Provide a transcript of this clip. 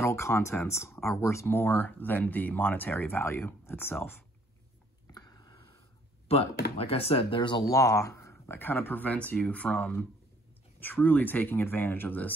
Contents are worth more than the monetary value itself. But like I said, there's a law that kind of prevents you from truly taking advantage of this.